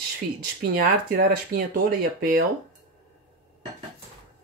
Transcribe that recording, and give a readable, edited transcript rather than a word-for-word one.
Desespinhar, tirar a espinha toda e a pele.